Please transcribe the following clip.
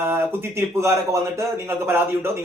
കുത്തിത്തിരിപ്പുകാരൊക്കെ വന്നിട്ട് നിങ്ങൾക്ക് പരാതിയുണ്ടോ?